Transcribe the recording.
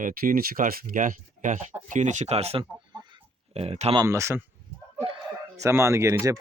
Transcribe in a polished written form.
Tüyünü çıkarsın. Gel gel. Tüyünü çıkarsın. Tamamlasın. Zamanı gelince.